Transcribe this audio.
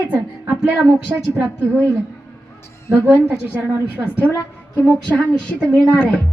आपल्याला मोक्षाची प्राप्ती होईल. भगवंताच्या चरणावर विश्वास ठेवला की मोक्ष हा निश्चित मिळणार आहे.